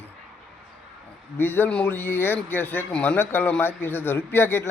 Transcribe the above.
બીજલ મૂળજી એમ કહે છે કે મને કલમ આપી છે તો રૂપિયા કેટલા?